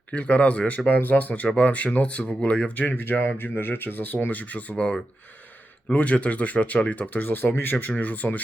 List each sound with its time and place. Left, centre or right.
0.1 s speech: left
0.9 s speech: left
2.7 s speech: left